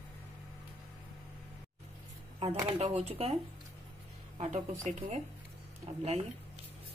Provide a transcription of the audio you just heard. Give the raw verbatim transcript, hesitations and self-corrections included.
आधा घंटा हो चुका है आटा को सेट हुए। अब लाइए।